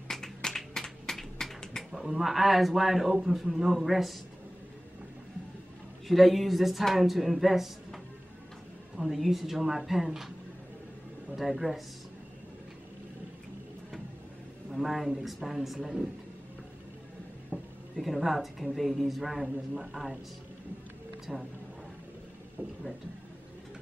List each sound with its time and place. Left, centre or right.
0.1 s a sound: centre
1.9 s a woman's voice: centre
6.0 s a woman's voice: centre
11.3 s a woman's voice: centre
14.7 s a woman's voice: centre
17.5 s a sound: right
17.9 s a woman's voice: centre
21.3 s a woman's voice: centre
22.6 s speech: right